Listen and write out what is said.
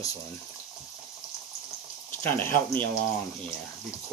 This one. Just kind of help me along here. Be